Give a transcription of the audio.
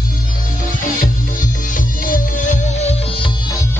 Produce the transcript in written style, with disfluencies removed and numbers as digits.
(no speech)